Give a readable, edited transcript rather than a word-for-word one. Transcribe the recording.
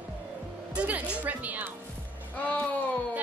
This is gonna trip me out. Oh.